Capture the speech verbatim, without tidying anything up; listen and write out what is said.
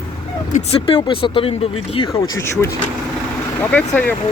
Підцепив би, то він би від'їхав чуть-чуть. А де це я був?